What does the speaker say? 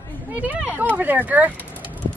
What are you doing? Go over there, girl.